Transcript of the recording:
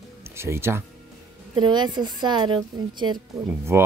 Și aici? Trebuia să sară prin cercuri.